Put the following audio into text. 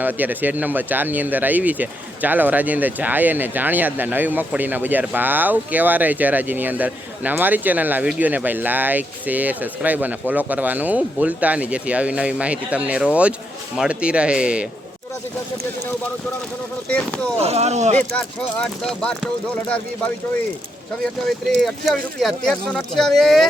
અત્યારે shade number 4ની અંદર આવી છે. ચાલો હરાજીની અંદર જાય અને જાણીએ આજના નવી મગફળીના બજાર ભાવ કેવા રહે છે હરાજીની અંદર. અને અમારી ચેનલના વિડીયોને ભાઈ like, share, subscribe અને ફોલો કરવાનું ભૂલતા નહીં, જેથી આવી નવી માહિતી તમને રોજ મળતી રહે. 84, 86, 88, 90, 92, 94, 96, 1300, 2, 4, 6, 8, 10, 12, 14, 16, 18, 20, 22, 24, 26, 28, 30, 28 રૂપિયા, 1328.